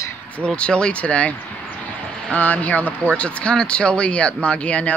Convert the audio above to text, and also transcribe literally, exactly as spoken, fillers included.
It's a little chilly today. I'm here on the porch. It's kind of chilly yet muggy. I know.